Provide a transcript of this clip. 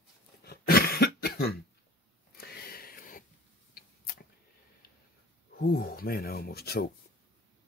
Ooh, man, I almost choked.